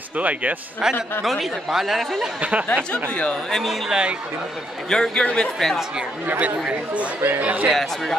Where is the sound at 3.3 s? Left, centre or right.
Centre.